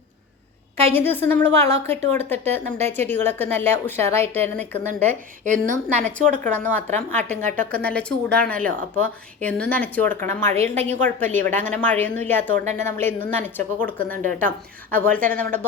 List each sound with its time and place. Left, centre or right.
0.9 s a woman's voice: centre
5.5 s a woman's voice: right
6.0 s a woman's voice: centre